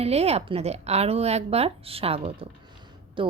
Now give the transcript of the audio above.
আপনাদের আরও একবার স্বাগত। তো।